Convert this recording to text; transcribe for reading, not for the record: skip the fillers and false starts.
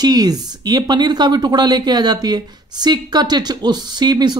चीज, ये पनीर का भी टुकड़ा लेके आ जाती है। She cut it, उस सी मीन्स।